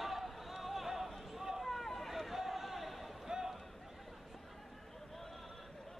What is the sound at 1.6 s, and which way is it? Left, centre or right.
Vehicle, centre.